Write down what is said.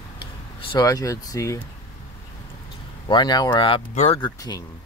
So as you can see, right now we're at Burger King.